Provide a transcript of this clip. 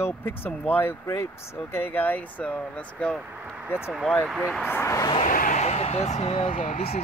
Go pick some wild grapes, okay guys? So let's go get some wild grapes. Look at this here. So this is